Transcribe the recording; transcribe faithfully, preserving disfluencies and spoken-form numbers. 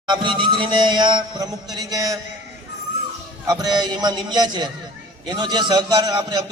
આપણી દીકરીને અહીંયા પ્રમુખ તરીકે આપણે એમાં નિમ્યા છે, એનો જે સહકાર આપણે.